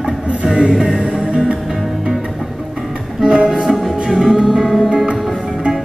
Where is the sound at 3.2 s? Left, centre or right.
Right.